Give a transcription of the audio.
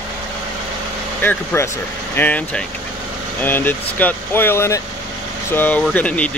Air compressor and tank. And it's got oil in it, so we're gonna need to